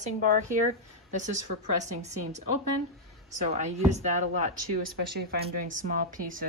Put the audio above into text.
Bar here. This is for pressing seams open. So I use that a lot too, especially if I'm doing small pieces.